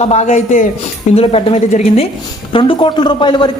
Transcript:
బాగా అయితే ఇందులో పెట్టడం అయితే జరిగింది. 2 కోట్ల రూపాయల వరకు.